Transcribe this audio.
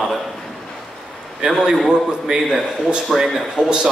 Emily worked with me that whole spring, that whole summer.